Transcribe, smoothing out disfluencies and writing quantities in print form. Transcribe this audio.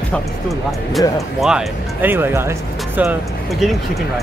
I'm still lying. Yeah. Why? Anyway, guys, so we're getting chicken right.